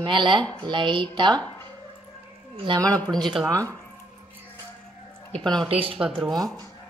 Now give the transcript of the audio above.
மேலே லைட்டாக லெமனை புழிஞ்சிக்கலாம். இப்போ நம்ம டேஸ்ட் பார்த்துருவோம்.